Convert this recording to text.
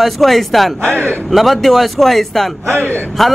Isku haystaan, nabaddii waa isku haystaan.